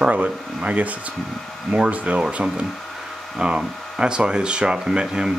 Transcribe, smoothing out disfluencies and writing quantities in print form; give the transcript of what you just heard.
Charlotte. I guess it's Mooresville or something. I saw his shop and met him.